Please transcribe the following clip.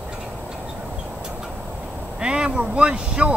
And we're one short.